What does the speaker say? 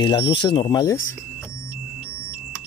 Las luces normales.